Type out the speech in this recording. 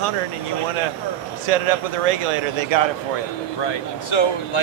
and you want to set it up with a regulator, they got it for you. Right. So